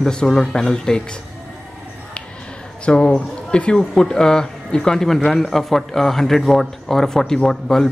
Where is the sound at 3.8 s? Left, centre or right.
Centre.